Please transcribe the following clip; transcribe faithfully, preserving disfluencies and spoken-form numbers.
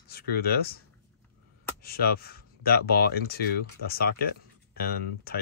Screw this, shove that ball into the socket and tighten.